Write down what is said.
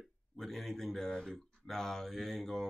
With anything that I do. Nah, it ain't gonna.